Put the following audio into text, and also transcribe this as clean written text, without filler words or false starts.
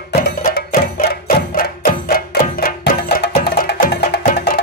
(no speech)